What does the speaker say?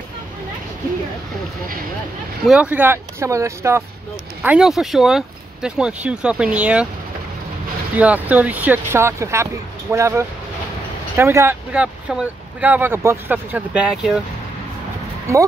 We also got some of this stuff. I know for sure this one shoots up in the air. The 36 shots of happy whatever. Then we got like a bunch of stuff inside the bag here. Most